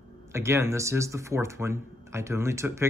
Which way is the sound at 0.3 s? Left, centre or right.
Centre.